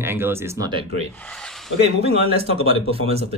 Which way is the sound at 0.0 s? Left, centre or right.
Centre.